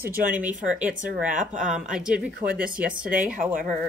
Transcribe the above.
For joining me for It's a Wrap. I did record this yesterday. However,